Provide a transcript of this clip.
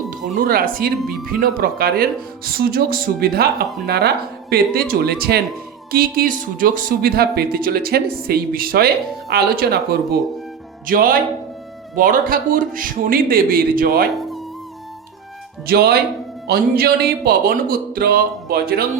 ধনুরাশির বিভিন্ন প্রকারের সুযোগ সুবিধা আপনারা পেতে চলেছেন। কি কি সুযোগ সুবিধা পেতে চলেছেন সেই বিষয়ে আলোচনা করব। জয় বড় ঠাকুর শনিদেবের জয়, জয় অঞ্জনী পবনপুত্র বজরং।